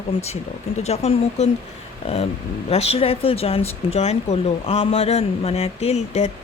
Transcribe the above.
ছিল। কিন্তু যখন মুকুন্দ রাষ্ট্রীয় রাইফেল জয়েন করলো, আমরণ মানে টিল ডেথ।